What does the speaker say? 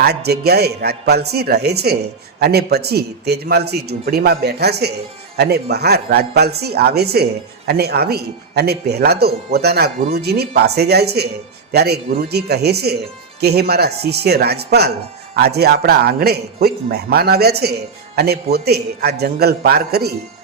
આ જ જગ્યાએ રાજપાલસિંહ રહે છે. અને પછી તેજમાલસિંહ ઝૂંપડીમાં બેઠા છે અને બહાર રાજપાલસિંહ આવે છે અને આવી અને પહેલાં તો પોતાના ગુરુજીની પાસે જાય છે. ત્યારે ગુરુજી કહે છે કે હે મારા શિષ્ય રાજપાલ, આજે આપણા આંગણે કોઈક મહેમાન આવ્યા છે અને પોતે આ જંગલ પાર કરી.